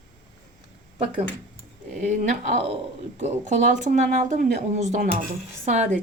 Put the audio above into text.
Bakın ne kol altından aldım ne omuzdan aldım. Sadece.